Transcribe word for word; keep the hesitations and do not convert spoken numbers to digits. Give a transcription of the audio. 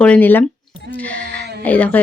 করে নিলাম। এই দেখো।